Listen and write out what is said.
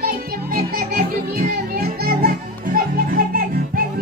Vai ter festa da Junina na minha casa. Vai ter festa.